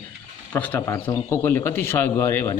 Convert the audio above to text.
प्रश्न पार्छौँ, को कोले कति सहयोग गरे भने।